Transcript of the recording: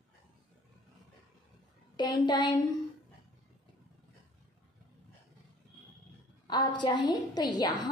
10 time. आप चाहें तो यहाँ।